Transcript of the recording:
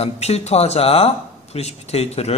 필터하자. Precipitate를.